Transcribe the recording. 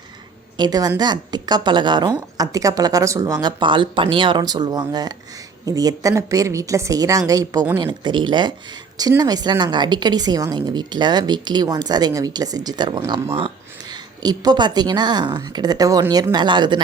இது வந்து அத்திக்காய் பலகாரம். அத்திக்காய் பலகாரம் சொல்லுவாங்க, பால் பணியாரம்னு சொல்லுவாங்க. இது எத்தனை பேர் வீட்டில் செய்கிறாங்க இப்போவும் எனக்கு தெரியல. சின்ன வயசில் நாங்கள் அடிக்கடி செய்வாங்க எங்கள் வீட்டில். வீக்லி ஒன்ஸ் அதை எங்கள் வீட்டில் செஞ்சு தருவாங்க அம்மா. இப்போ பார்த்தீங்கன்னா கிட்டத்தட்ட 1 இயர் மேலே ஆகுது.